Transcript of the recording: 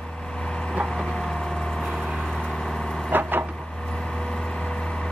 (no speech)